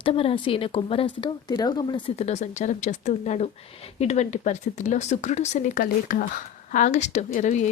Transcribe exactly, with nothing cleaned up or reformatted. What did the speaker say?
సప్తమ రాశి అయిన కుంభరాశిలో తిరోగమన స్థితిలో సంచారం చేస్తూ ఉన్నాడు. ఇటువంటి పరిస్థితుల్లో శుక్రుడు శని కలయిక ఆగస్టు ఇరవై.